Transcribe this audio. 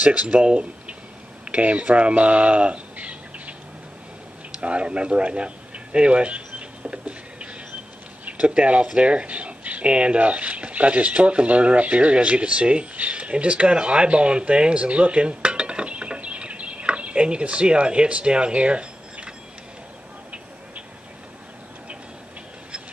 6 volt came from, I don't remember right now. Anyway, took that off there and got this torque converter up here, as you can see, and just kind of eyeballing things and looking, and you can see how it hits down here.